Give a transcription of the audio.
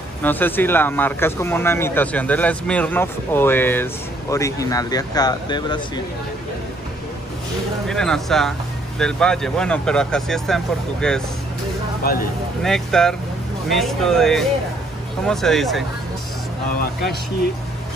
No sé si la marca es como una imitación de la Smirnoff o es original de acá, de Brasil. Miren, hasta del Valle. Bueno, pero acá sí está en portugués. Vale. Néctar mixto de... ¿Cómo se dice? Abacaxi.